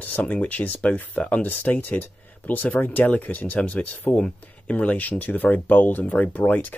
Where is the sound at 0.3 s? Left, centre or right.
Left.